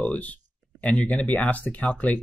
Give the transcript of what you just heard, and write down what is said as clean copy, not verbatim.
And you're going to be asked to calculate